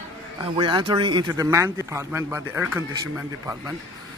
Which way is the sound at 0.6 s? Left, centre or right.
Centre.